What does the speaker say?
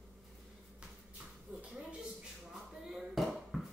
Wait, can I just drop it in?